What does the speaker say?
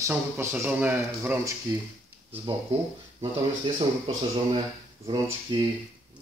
Są wyposażone w rączki z boku, natomiast nie są wyposażone w rączki.